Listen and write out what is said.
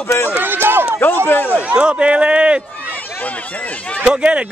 Bailey! Go, Bailey! Go, Bailey! Boy, McKenna's just... Go get it!